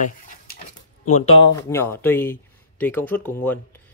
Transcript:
Nguồn to hoặc nhỏ tùy công suất của nguồn.